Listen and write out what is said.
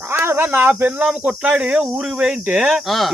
రా, నా పెళ్ళాము కొట్లాడి ఊరికి పోయింటే.